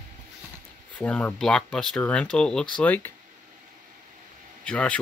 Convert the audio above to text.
Former Blockbuster rental, it looks like. Josh.